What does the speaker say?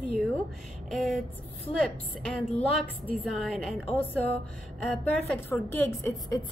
You. It flips and locks design and also perfect for gigs. It's